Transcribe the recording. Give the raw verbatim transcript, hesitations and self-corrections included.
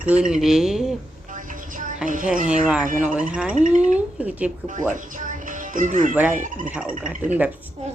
คืนนี่เด้ ให้แค่ให้ว่าพี่น้องเอ้ยให้ คือเจ็บคือปวด จนอยู่บ่ได้ไม่เท่ากันจนแบบ